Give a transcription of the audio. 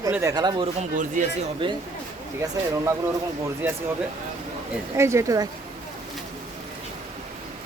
খুলে দেখালাম, ওরকম গর্জিয়াসই হবে, ঠিক আছে? রান্নাগুলো ওরকম গর্জিয়াসই হবে। এই যে। এই যে এটা দেখ।